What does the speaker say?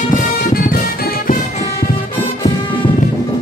(no speech)